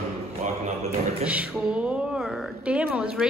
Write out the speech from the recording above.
Walking out the door, okay? Sure. Damn, I was ready.